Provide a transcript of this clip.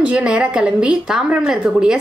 நேராக கிளம்பி தாம்பரம்ல இருக்கக்கூடிய